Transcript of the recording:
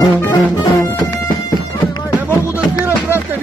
Ne mogu da sviram, brate.